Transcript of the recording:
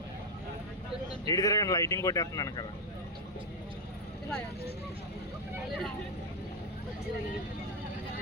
ఇటు తిరగండి, లైటింగ్ కొట్టేస్తున్నాను కదా.